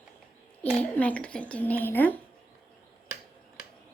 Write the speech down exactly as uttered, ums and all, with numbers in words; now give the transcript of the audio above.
ഈ makeup set തന്നെയാണ്.